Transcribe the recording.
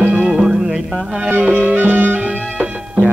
สู้เรื่อยไป